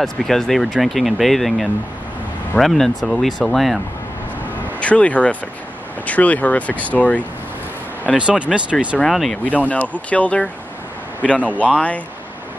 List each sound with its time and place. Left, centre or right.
0.0 s speech: centre
4.7 s speech: centre
8.2 s speech: centre
9.1 s speech: centre
9.4 s speech: centre